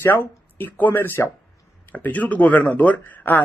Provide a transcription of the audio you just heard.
E comercial. A pedido do governador, a